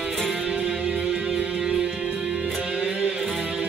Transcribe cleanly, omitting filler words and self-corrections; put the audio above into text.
(no speech)